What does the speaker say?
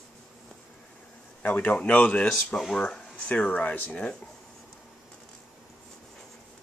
Now we don't know this, but we're theorizing it.